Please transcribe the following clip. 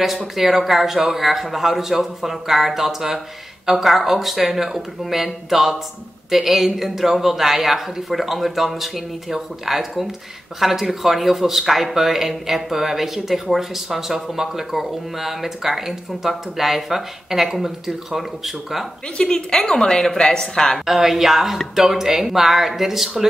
Respecteren elkaar zo erg en we houden zoveel van elkaar dat we elkaar ook steunen op het moment dat de een een droom wil najagen die voor de ander dan misschien niet heel goed uitkomt. We gaan natuurlijk gewoon heel veel skypen en appen. Weet je, tegenwoordig is het gewoon zoveel makkelijker om met elkaar in contact te blijven. En hij komt me natuurlijk gewoon opzoeken. Vind je het niet eng om alleen op reis te gaan? Ja, doodeng. Maar dit is gelukkig.